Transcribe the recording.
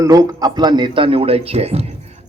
निवडणूक आपला नेता निवडायची आहे.